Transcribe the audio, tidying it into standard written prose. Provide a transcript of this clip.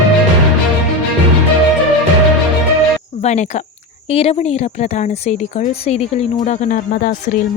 வணக்கம். இரவு நேர பிரதான செய்திகளினூடாக நர்மதா சிறில்.